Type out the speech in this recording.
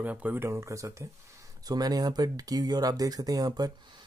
में आप कोई भी डाउनलोड कर सकते हैं। सो मैंने यहाँ पर की हुई है और आप देख सकते हैं यहाँ पर।